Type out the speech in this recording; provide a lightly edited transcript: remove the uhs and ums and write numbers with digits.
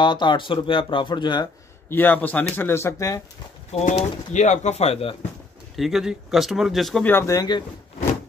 700-800 रुपया प्रॉफिट जो है ये आप आसानी से ले सकते हैं, तो ये आपका फ़ायदा है। ठीक है जी, कस्टमर जिसको भी आप देंगे।